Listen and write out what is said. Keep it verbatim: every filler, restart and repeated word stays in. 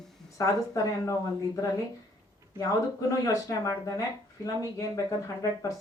ಸಾಧಿಸ್ತಾರೆ ಅನ್ನೋ ಒಂದು ಇದರಲ್ಲಿ ಯಾವುದಕ್ಕೂ ಯೋಚನೆ ಮಾಡ್ದೇ ಫಿಲಮಿಗೆ ಏನು ಬೇಕಾದ್ರೆ ಹಂಡ್ರೆಡ್ ಪರ್ಸೆಂಟ್.